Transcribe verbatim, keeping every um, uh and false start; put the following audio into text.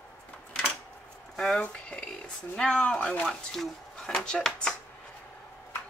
Okay, so now I want to punch it.